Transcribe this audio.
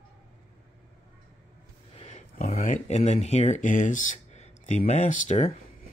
All right, and then here is the master.